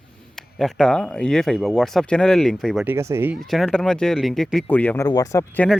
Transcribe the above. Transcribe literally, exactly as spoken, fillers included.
একটা ইয়ে পাইবা, হোয়াটসঅ্যাপ চ্যানেলের লিঙ্ক পাইবা, ঠিক আছে? এই চ্যানেলটার মাঝে লিঙ্কে ক্লিক করি আপনার হোয়াটসঅ্যাপ চ্যানেল।